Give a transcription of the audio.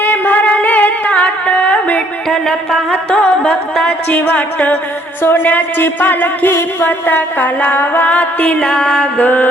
भरले ताट, विठ्ठल पाहतो भक्ताची वाट. सोन्याची पालखी पताका लावा तिला ग.